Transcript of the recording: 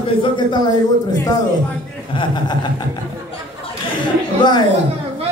Pensó que estaba en otro estado. Vaya.